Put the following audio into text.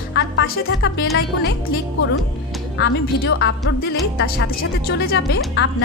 আর পাশে থাকা বেল আইকনে ক্লিক করুন। আমি ভিডিও আপলোড দিলেই তার সাথে সাথে চলে যাবে আপনার।